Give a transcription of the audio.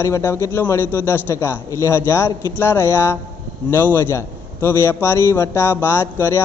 વટાવ કેટલો મળ્યો? તો 10%, એટલે 1000. કેટલા રહ્યા? 9,000. તો વેપારી વટા બાદ કર્યા.